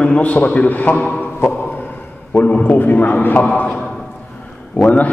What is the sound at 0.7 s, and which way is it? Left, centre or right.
Speech, left.